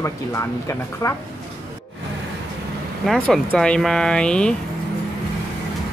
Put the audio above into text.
มากินร้านนี้กันนะครับ น่าสนใจไหม?